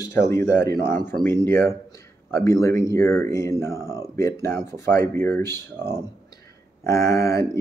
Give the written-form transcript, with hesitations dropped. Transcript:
Tell you that I'm from India. I've been living here in Vietnam for 5 years, and.